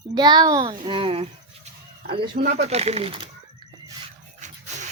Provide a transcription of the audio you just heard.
Down. হ্যাঁ, আগে সোনা পাতা তুলি।